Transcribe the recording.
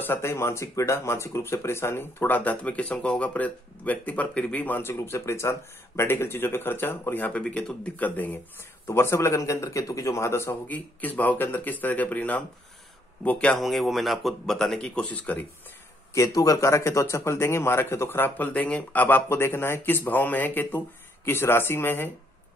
आते हैं मानसिक पीड़ा, मानसिक रूप से परेशानी, थोड़ा आध्यात्मिक किस्म का होगा व्यक्ति पर फिर भी मानसिक रूप से परेशान, मेडिकल चीजों पे खर्चा, और यहाँ पे भी केतु दिक्कत देंगे। तो वृषभ लगन के अंदर केतु की जो महादशा होगी, किस भाव के अंदर किस तरह के परिणाम वो क्या होंगे, वो मैंने आपको बताने की कोशिश करी। केतु अगर कारक है तो अच्छा फल देंगे, मारक है तो खराब फल देंगे। अब आपको देखना है किस भाव में है केतु, किस राशि में है।